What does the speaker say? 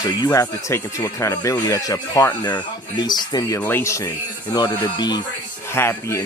So you have to take into accountability that your partner needs stimulation in order to be happy.